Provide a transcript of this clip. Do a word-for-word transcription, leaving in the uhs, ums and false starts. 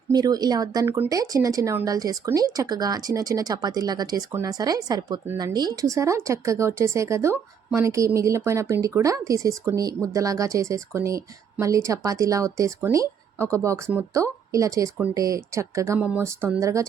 మీరు ఇలా వద్దనుకుంటే చిన్న చిన్న ఉండలు చేసుకుని చక్కగా చిన్న చిన్న చపాతీలాగా చేసుకున్నా సరే సరిపోతుందండి. చూసారా, చక్కగా వచ్చేసే కదా. మనకి మిగిలిపోయిన పిండి కూడా తీసేసుకుని ముద్దలాగా చేసేసుకుని మళ్ళీ చపాతీలా ఒత్తేసుకుని ఒక బాక్స్ ముత్తో ఇలా చేసుకుంటే చక్కగా మోమోస్ తొందరగా.